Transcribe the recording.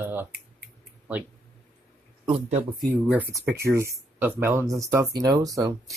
Like, looked up a few reference pictures of melons and stuff, you know, so.